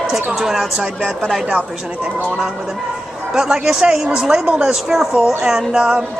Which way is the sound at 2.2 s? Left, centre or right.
Right.